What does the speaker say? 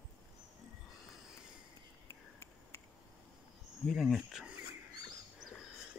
Miren esto.